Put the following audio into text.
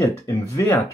Im Wert.